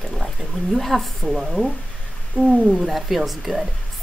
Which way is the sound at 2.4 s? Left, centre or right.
Left.